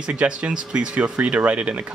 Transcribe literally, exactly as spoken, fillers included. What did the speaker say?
Suggestions, please feel free to write it in the comments.